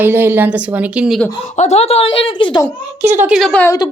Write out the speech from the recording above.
ইলাহা ইল্লা আনতা সুবহানাকা ইন্নী ও ধরো তো, কিছু দাও, কিছু দাও, কিছু দাও, ওই তো।